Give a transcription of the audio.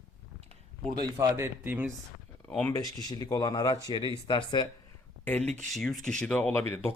Burada ifade ettiğimiz 15 kişilik olan araç yeri isterse 50 kişi, 100 kişi de olabilir.